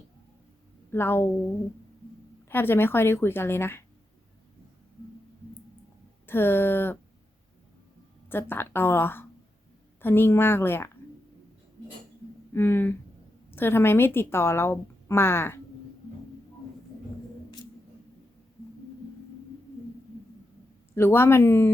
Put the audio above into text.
เรา แทบจะไม่ค่อยได้คุยกันเลยนะ เธอ จะตัดเราเหรอ เธอนิ่งมากเลยอะ เธอทำไมไม่ติดต่อเรามา หรือว่ามัน